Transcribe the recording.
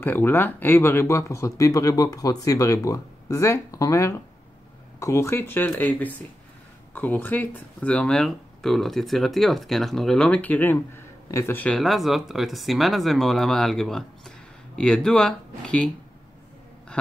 פעולה a בריבוע פחות b בריבוע פחות c בריבוע. זה אומר כרוכית של ABC. כרוכית זה אומר פעולות יצירתיות, כי אנחנו הרי לא מכירים את השאלה הזאת או את הסימן הזה מעולם האלגברה. ידוע כי